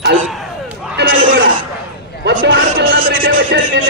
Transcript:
కూడా మొత్తం ఆడపిల్లలందరూ ఇదే వచ్చేది.